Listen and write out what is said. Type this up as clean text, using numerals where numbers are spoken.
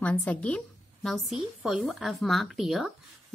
Once again, now see, for you I have marked here.